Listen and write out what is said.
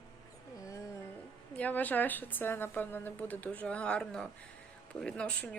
Я вважаю, що це, напевно, не буде дуже гарно по відношенню.